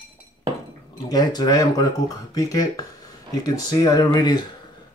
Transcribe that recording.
Okay, today I'm gonna cook pea cake. You can see I already